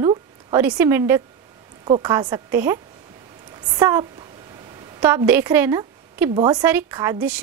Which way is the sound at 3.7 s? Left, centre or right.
Centre.